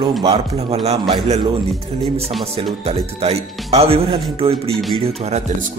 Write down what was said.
మార్పుల వల్ల మహిళల్లో నిద్రలేమి సమస్యలు తలెత్తుతాయి. ఆ వివరాలేంటో ఇప్పుడు ఈ వీడియో ద్వారా తెలుసుకుందాం.